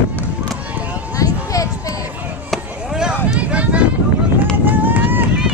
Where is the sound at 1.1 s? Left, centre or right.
Left.